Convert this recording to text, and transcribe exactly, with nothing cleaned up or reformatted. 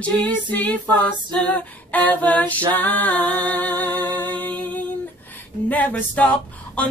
G C Foster, ever shine. Never stop.